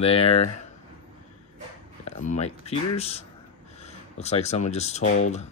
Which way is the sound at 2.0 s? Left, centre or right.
Left.